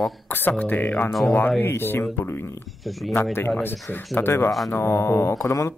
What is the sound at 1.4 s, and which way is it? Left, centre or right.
Speech, left.